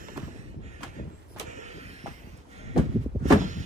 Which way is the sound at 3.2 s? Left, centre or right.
Right.